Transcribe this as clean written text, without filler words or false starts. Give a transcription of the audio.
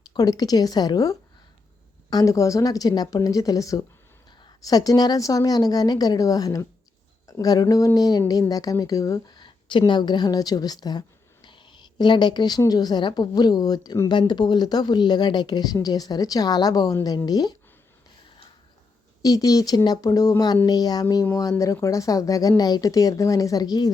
కొడుక్కి చేశారు. అందుకోసం నాకు చిన్నప్పటి నుంచి తెలుసు. సత్యనారాయణ స్వామి అనగానే గరుడ వాహనం. గరుడునేనండి ఇందాక మీకు చిన్న విగ్రహంలో చూపిస్తా. ఇలా డెకరేషన్ చూసారా, పువ్వులు బంతి పువ్వులతో ఫుల్గా డెకరేషన్ చేశారు. చాలా బాగుందండి. ఇది చిన్నప్పుడు మా అన్నయ్య మేము అందరూ కూడా సరదాగా నైట్ తీర్థం అనేసరికి.